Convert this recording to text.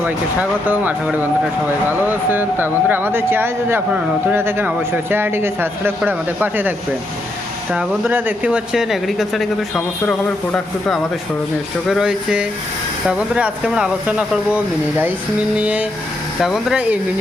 সবাইকে স্বাগতম। আশা করি বন্ধুরা সবাই ভালো আছেন। তা বন্ধুরা, আমাদের চ্যানেল যদি আপনারা নতুন হয়ে থাকেন, অবশ্যই চ্যানেলটিকে সাবস্ক্রাইব করে আমাদের পাশে থাকবেন। তা বন্ধুরা, দেখতে পাচ্ছেন এগ্রিকালচারে কিন্তু সমস্ত রকমের প্রোডাক্ট কিন্তু আমাদের শোরুমে স্টকে রয়েছে। তা বন্ধুরা, আজকে আমরা আলোচনা করব mini rice mill নিয়ে। তা বন্ধুরা, এই মিনি